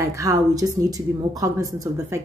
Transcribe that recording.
Like how we just need to be more cognizant of the fact.